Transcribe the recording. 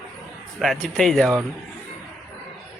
રાજી થઈ જવાનું.